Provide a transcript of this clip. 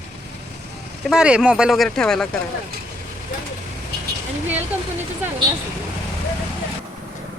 ते भारी आहे, मोबाईल वगैरे ठेवायला करायला. आणि व्हीएल कंपनीचं चांगलं असतं.